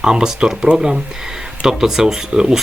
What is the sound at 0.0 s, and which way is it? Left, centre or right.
Speech, centre.